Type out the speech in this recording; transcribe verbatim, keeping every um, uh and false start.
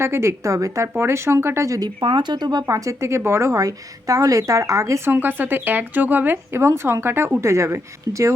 দেখতে হবে। তার পরের সংখ্যাটা যদি পাঁচ অথবা পাঁচের থেকে বড় হয়, তাহলে তার আগের সংখ্যার সাথে এক যোগ হবে এবং সংখ্যাটা উঠে যাবে। যেহেতু।